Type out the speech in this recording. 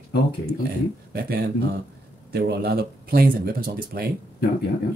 And back then, there were a lot of planes and weapons on display.